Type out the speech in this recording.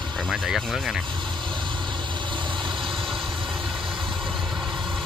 Rồi máy chạy rất mướt nha nè.